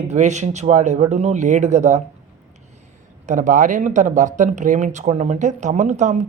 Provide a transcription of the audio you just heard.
ద్వేషించువాడు ఎవడునూ లేడు కదా. తన భార్యను తన భర్తను ప్రేమించుకోవడం అంటే తమను తాము.